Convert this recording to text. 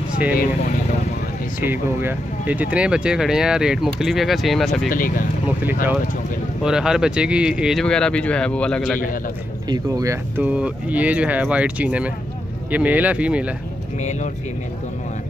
Same ही है। ठीक हो गया। ये जितने बच्चे खड़े हैं रेट मुख्तलिफ है क्या सेम है सभी? मुख्तलिफ है। और हर बच्चे की एज वगैरह भी जो है वो अलग अलग है। ठीक हो गया। तो ये जो है वाइट चीने में, ये मेल है फीमेल है? मेल और फीमेल दोनों हैं।